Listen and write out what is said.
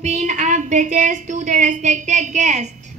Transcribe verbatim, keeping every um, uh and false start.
Pin up badges to the respected guest.